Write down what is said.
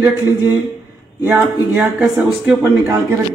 रख लीजिए या आपकी घियाकस है उसके ऊपर निकाल के रख।